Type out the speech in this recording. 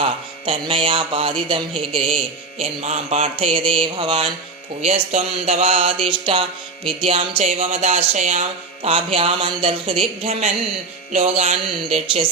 Thanmaya പാതിതം ഹ്യഗ്രേ യന്മാം പ്രാർത്ഥയതേ Bhawan. ഭൂയസ്ത്വം തവാദിഷ്ട വിദ്യാം ചൈവ മദാശ്രയാം താഭ്യാമന്തർഹൃദി ഭ്രമൻ ലോകാൻ രക്ഷ്യസി.